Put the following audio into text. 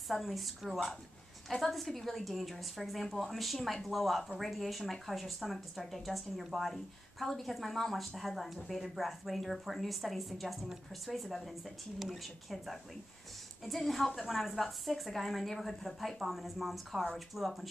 Suddenly screw up. I thought this could be really dangerous. For example, a machine might blow up or radiation might cause your stomach to start digesting your body, probably because my mom watched the headlines with bated breath, waiting to report new studies suggesting with persuasive evidence that TV makes your kids ugly. It didn't help that when I was about 6, a guy in my neighborhood put a pipe bomb in his mom's car, which blew up when